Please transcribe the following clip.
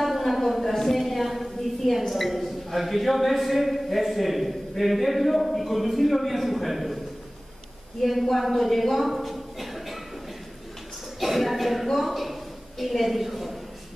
Una contraseña diciéndoles: Al que yo bese es él, prendedlo y conducidlo bien sujeto. Y en cuanto llegó, se acercó y le dijo: